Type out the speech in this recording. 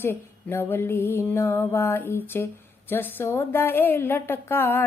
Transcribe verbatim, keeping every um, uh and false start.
છે, નવલી નવાઈ છે, જસોદા એ લટકા.